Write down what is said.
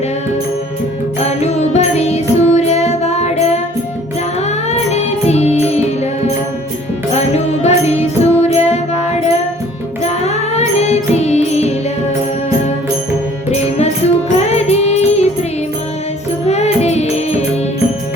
अनुभवी सूर्यवाड जाणतील, अनुभवी सूर्यवाड जाणतील. प्रेम सुख देई, प्रेम सुख देई.